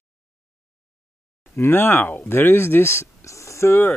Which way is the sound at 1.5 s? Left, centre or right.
Left.